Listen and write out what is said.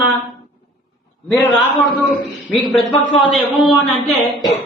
మీరు రాకూడదు, మీకు ప్రతిపక్ష హోదా ఇవ్వము అని అంటే.